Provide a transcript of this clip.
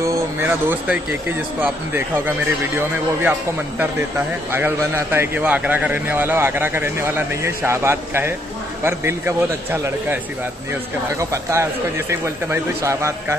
तो मेरा दोस्त है केके, जिसको आपने देखा होगा मेरे वीडियो में, वो भी आपको मंत्र देता है, पागल बनाता है कि वो आगरा का रहने वाला, आगरा का रहने वाला नहीं है, शाहबाद का है, पर दिल का बहुत अच्छा लड़का है, ऐसी बात नहीं है। उसके मेरे को पता है, उसको जैसे ही बोलते भाई तो शाहबाद का।